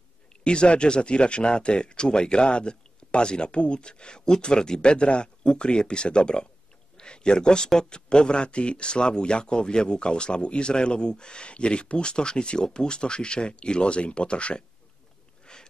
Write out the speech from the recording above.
Izađe zatirač nate, čuvaj grad, pazi na put, utvrdi bedra, ukrijepi se dobro. Jer Gospod povrati slavu Jakovljevu kao slavu Izraelovu, jer ih pustošnici opustošiše i loze im potroše.